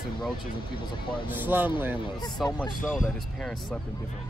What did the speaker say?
And roaches in people's apartments. Slum landlord. So much so that his parents slept in different